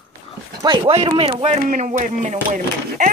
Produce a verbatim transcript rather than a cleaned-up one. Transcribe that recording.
Wait, wait a minute, wait a minute, wait a minute, wait a minute.